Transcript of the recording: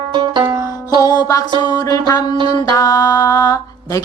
호박수를 밟는다. 내.